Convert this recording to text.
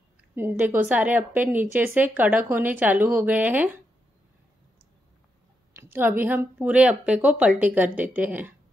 देखो सारे अप्पे नीचे से कड़क होने चालू हो गए हैं। तो अभी हम पूरे अप्पे को पलटी कर देते हैं।